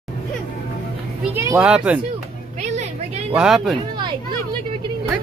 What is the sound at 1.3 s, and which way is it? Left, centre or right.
Speech, centre.